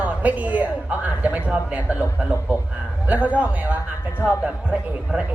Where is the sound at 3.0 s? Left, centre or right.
Right.